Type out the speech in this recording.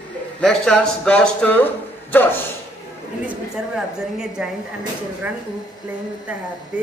Next chance goes to Josh. In this picture, we are observing a giant and a children who playing with the happy.